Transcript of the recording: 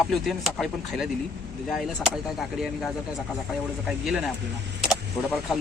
आपली होती आणि सकाळी पण खायला दिली. त्याच्या आईला सकाळी काय काकडी आणि गाजर काय सकाळ सकाळी एवढं काय गेलं नाही आपल्याला, थोडंफार खाल्लं.